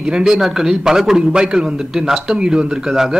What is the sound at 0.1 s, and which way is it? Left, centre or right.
A man's voice, centre.